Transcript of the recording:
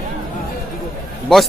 বয়স।